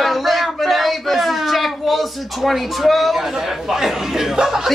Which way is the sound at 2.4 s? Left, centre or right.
Centre.